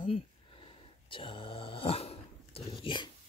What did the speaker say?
자, 또 여기.